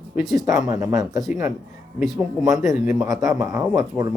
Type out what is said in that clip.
Which is tama naman. Kasi nga, mismong commander hindi makatama. How much more?